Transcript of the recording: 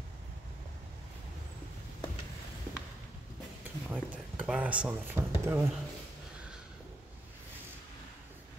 Kind of like that glass on the front though.